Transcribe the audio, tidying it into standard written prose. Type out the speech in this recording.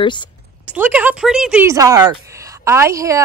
Look at how pretty these are. I